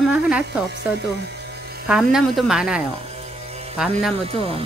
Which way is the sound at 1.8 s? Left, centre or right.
Centre.